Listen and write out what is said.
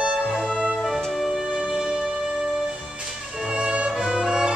(no speech)